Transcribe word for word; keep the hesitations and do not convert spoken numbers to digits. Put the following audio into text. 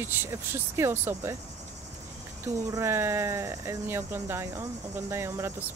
Wszystkie osoby, które mnie oglądają, oglądają Radosława.